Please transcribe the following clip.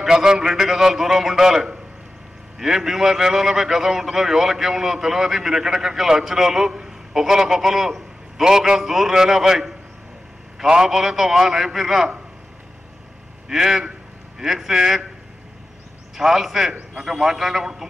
గజం 2 గజాలు దూరం ఉండాలి. ఏం బీమారు లేని వాళ్ళమే గజం ఉంటున్నారు, ఎవరికి ఏమున్నదో తెలియదు. మీరు ఎక్కడెక్కడికి వచ్చిన వాళ్ళు ఒకరికొకరు దో గజ్ దూర్ रहना भाई. कहाँ बोले तो वहां नहीं फिरना. ये एक से एक చాల్సే అంటే మాట్లాడినప్పుడు.